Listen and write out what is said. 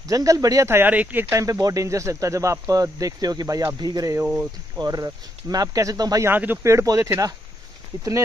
जंगल बढ़िया था यार, एक टाइम पे बहुत डेंजरस लगता है जब आप देखते हो कि भाई आप भीग रहे हो। और मैं आप कह सकता हूँ भाई यहाँ के जो पेड़ पौधे थे ना, इतने।